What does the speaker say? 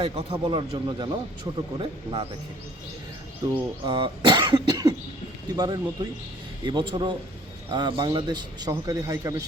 কথা বলার জন্য যেন ছোট করে না দেখে। তো প্রতিবারের মতোই এবছরও বাংলাদেশ সহকারী হাই কমিশন।